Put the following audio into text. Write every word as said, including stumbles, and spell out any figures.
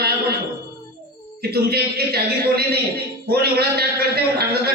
पाया पडतो की तुमच्या इतके त्यागी कोणी नाही. कोण एवढा त्याग करते? अर्धा.